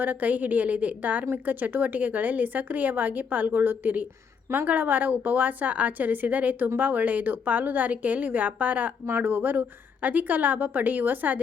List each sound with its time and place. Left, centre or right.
0.0 s a woman's voice: right